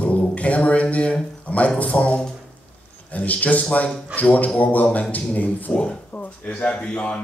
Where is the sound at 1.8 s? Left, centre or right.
Left.